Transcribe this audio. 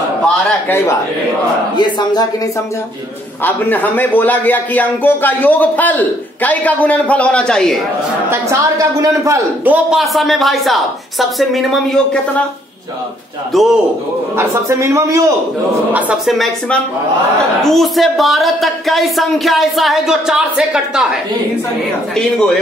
12। कई बार ये समझा कि नहीं समझा? अब हमें बोला गया कि अंकों का योगफल कई का गुणनफल होना चाहिए, तो 4 का गुणनफल दो पासा में भाई साहब सबसे मिनिमम योग कितना? 2। और सबसे मिनिमम योग और सबसे मैक्सिमम, तो 2 से 12 तक कई संख्या ऐसा है जो 4 से कटता है? 3 गो।